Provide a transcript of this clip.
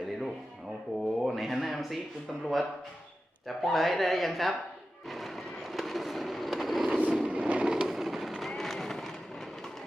เลยลูก โอ้โห ไหนหันหน้ามาสิคุณตำรวจ จับผู้ร้ายได้ยังครับ